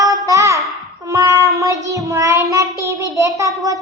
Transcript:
होता. मजी मायना टीव्ही देतात.